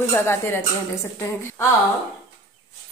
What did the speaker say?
भी भगाते रहते हैं, देख सकते हैं। हाँ।